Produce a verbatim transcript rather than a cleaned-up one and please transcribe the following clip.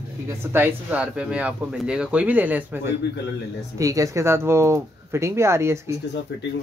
ठीक है, सत्ताईस हज़ार रुपये में आपको मिल जाएगा, कोई भी ले लें इसमें से। कोई भी कलर ले लें इसमें। ठीक है, इसके साथ वो फिटिंग भी आ रही है इसकी? इसके साथ फिटिंग।